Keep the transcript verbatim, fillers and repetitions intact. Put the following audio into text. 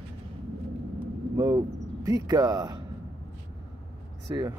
Mopeka. See ya.